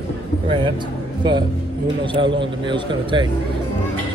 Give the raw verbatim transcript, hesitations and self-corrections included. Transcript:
Grant, but who knows how long the meal's gonna take.